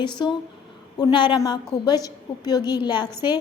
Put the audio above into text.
ઉનાળામાં ખૂબ જ ઉપયોગી લાગશે.